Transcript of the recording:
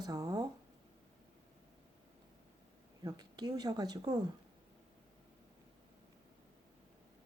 그래서 이렇게 끼우셔가지고.